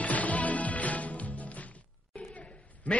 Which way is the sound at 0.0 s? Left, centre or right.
Left.